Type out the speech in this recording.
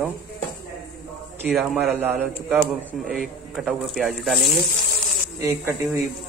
जीरा हमारा लाल हो चुका। अब उसमें एक कटा हुआ प्याज डालेंगे, एक कटी हुई।